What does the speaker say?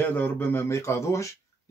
ربما ما يقاضوهش.